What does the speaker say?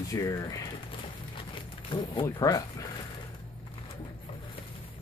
Here. Oh, holy crap.